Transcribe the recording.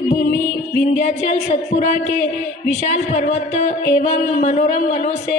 भूमि विंध्याचल सतपुरा के विशाल पर्वत एवं मनोरम वनों से।